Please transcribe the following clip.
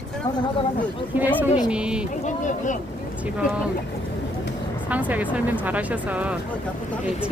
김혜숙님이 지금 상세하게 설명 잘 하셔서. 예,